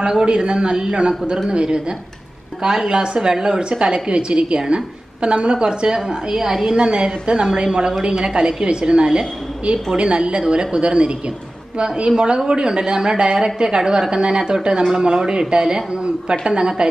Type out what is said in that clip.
മുളക് പൊടി ഇരുന്നാൽ നല്ലോണം കുതിർന്ന് വരും. ഇത് 1/4 ഗ്ലാസ് വെള്ളം ഒഴിച്ച് കലക്കി വെച്ചിരിക്കുകയാണ്. അപ്പം നമ്മൾ കുറച്ച് ഈ അരിയുന്ന നേരത്ത് നമ്മൾ ഈ മുളക് പൊടി ഇങ്ങനെ കലക്കി വെച്ചിരുന്നാൽ ഈ പൊടി നല്ലതുപോലെ കുതിർന്നിരിക്കും. അപ്പോൾ ഈ മുളക് പൊടി ഉണ്ടല്ലോ, നമ്മൾ ഡയറക്റ്റ് കടുക് വറക്കുന്നതിനകത്തോട്ട് നമ്മൾ മുളക് പൊടി ഇട്ടാൽ പെട്ടെന്ന് അങ്ങ്.